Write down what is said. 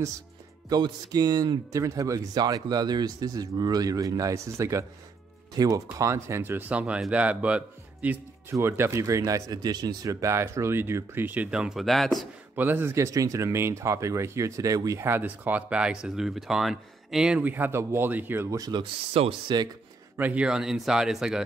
Goat skin, different type of exotic leathers. This is really, really nice. It's like a table of contents or something like that, but these two are definitely very nice additions to the bags. Really do appreciate them for that. But let's just get straight into the main topic right here today. We have this cloth bag, says Louis Vuitton, and we have the wallet here, which looks so sick. Right here on the inside, it's like a